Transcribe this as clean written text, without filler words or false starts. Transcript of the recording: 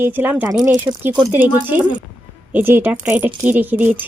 দিয়েছিলাম, জানি না এসব কি করতে রেখেছি। এই যে এটা কি রেখে দিয়েছি।